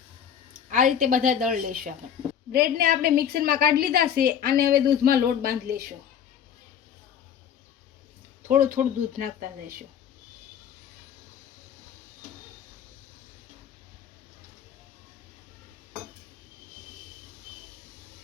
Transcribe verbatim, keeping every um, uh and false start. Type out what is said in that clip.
આ રીતે બધા દળ લઈશું આપણે. બ્રેડને આપણે મિક્સરમાં કાઢી લીધા છે. આને હવે દૂધમાં લોટ બાંધી લઈશું. થોડું થોડું દૂધ નાખતા જઈશું.